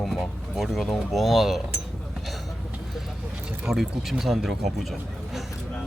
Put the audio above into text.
막 머리가 너무 멍하다. 자, 바로 입국 심사하는 데로 가보죠.